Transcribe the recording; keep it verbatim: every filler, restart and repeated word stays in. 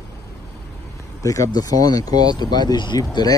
Pick up the phone and call to buy this Jeep today.